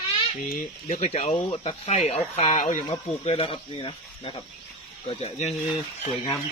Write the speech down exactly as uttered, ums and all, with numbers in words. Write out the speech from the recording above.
มีเดี๋ยวก็จะเอาตะไคร่เอาคาเอาอย่างมาปลูกด้วยนะครับนี่นะนะครับ ก็จะเนี่ยคือสวยงาม